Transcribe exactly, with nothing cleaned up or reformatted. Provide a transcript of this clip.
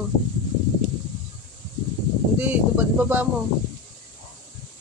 Hindi, baba mo.